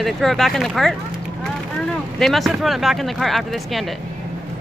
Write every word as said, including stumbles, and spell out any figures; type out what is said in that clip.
Did they throw it back in the cart? Uh, I don't know. They must have thrown it back in the cart after they scanned it.